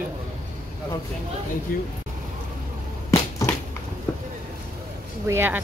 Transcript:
Okay, thank you. We are at